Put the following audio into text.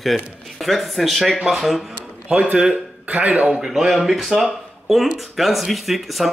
Okay. Ich werde jetzt den Shake machen. Heute kein Auge, neuer Mixer. Und ganz wichtig, es haben